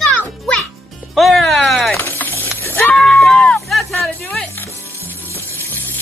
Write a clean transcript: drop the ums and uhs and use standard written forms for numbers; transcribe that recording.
Got wet. All right. There you go. That's how to do it.